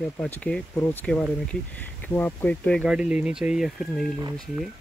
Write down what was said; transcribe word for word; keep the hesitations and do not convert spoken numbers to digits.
Apache के pros के बारे में कि क्यों आपको एक तो ये गाड़ी लेनी चाहिए या फिर नहीं लेनी चाहिए।